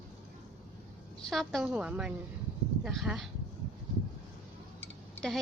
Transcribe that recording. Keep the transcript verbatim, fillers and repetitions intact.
ชอบตรงหัวมันนะคะ จะให้